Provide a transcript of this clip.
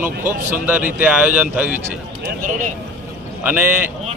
ખૂબ સુંદર રીતે આયોજન થયું છે અને.